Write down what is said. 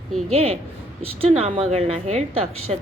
ಹೀಗೆ ಇಷ್ಟು ನಾಮಗಳನ್ನ ಹೇಳ್ತಾ.